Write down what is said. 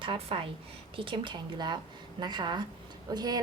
ธาตุไฟที่เข้มแข็งอยู่แล้วนะคะโอเค